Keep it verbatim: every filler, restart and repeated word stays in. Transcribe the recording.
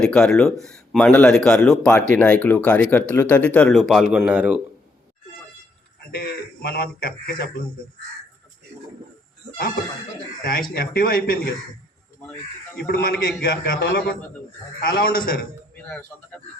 అధికారులు, మండల అధికారులు, పార్టీ నాయకులు, కార్యకర్తలు తదితరులు పాల్గొన్నారు. అంటే మనం అది కరెక్ట్గా చెప్పలేము sir. Sanction FTO అయిపోయింది కదా సార్. ఇప్పుడు మనకి గ- గతంలో కూడా అలా ఉండదు సార్. మీరు సొంత డబ్బులు.